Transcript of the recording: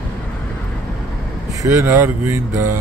ჩვენ არ გვინდა.